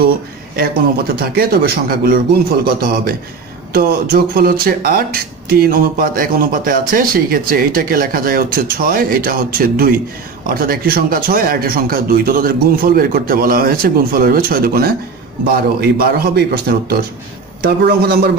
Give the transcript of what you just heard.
এক অনুপাতে থাকে তবে সংখ্যাগুলোর গুণফল কত হবে? তো যোগফল হচ্ছে 8, 3 অনুপাত 1 অনুপাতে আছে, সেই ক্ষেত্রে এইটাকে লেখা যায় হচ্ছে 6, এটা হচ্ছে 2, অর্থাৎ একটি সংখ্যা 6 আর একটি সংখ্যা 2। তো তাদের গুণফল বের করতে বলা হয়েছে, গুণফল হবে 6 দুগুণে 12, এই 12 হবে এই প্রশ্নের উত্তর। তারপর অঙ্ক নাম্বার